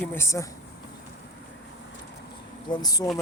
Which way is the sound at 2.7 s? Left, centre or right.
Centre.